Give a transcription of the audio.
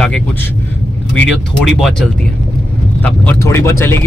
आके कुछ वीडियो थोड़ी बहुत चलती है तब, और थोड़ी बहुत चलेगी।